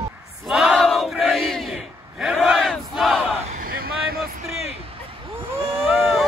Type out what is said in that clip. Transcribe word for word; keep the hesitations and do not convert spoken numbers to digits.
Слава Україні! Героям слава! Тримаймо стрій!